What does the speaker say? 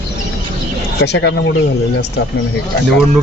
कशा कारणामुळे झालेलं असतं आपल्याला हे काय? निवडणूक.